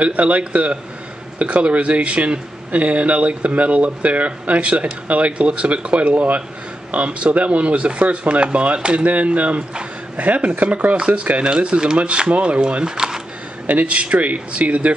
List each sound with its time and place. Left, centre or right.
0.0 s speech: right
11.0 s speech: right
12.8 s speech: centre
13.7 s speech: right